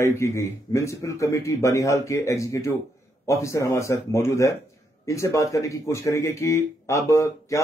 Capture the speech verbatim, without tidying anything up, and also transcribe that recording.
की गई। Municipal committee Banihal के एग्जीक्यूटिव ऑफिसर हमारे साथ मौजूद है, इनसे बात करने की कोशिश करेंगे कि अब क्या।